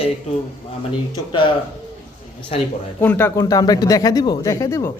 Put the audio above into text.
একটু মানে চোখটা সানি পড়া এটা। কোনটা কোনটা আমরা একটু দেখা দিব, দেখা দিব।